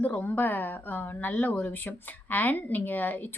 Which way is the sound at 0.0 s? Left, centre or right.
Left.